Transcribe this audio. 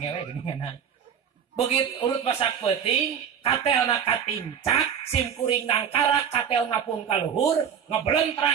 We geuningan. Begitu urut masak peuting, katelna katincak, sim kuring nangkara, katel ngapung ka luhur, ngebelentrang.